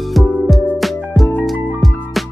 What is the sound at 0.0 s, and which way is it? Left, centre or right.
Music, centre.